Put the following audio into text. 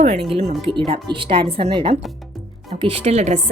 വേണമെങ്കിലും നമുക്ക് ഇടാം, ഇഷ്ടാനുസരണം ഇടാം. നമുക്ക് ഇഷ്ടമുള്ള ഡ്രസ്സ്.